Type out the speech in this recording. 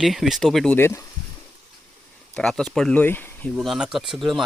विस्तव पेटवू देत. तर आताच पडलोय. हे बघा, नाकात सगळं.